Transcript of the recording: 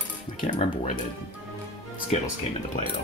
I can't remember where the Skittles came into play, though.